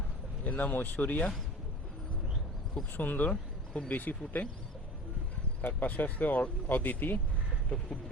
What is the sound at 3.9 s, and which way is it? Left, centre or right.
Speech, left.